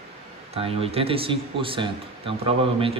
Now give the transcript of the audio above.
Tá em 85%. Então provavelmente